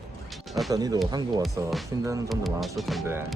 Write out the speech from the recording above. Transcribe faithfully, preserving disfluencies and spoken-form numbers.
아까 니도 한국 와서 힘든 점도 많았을 텐데.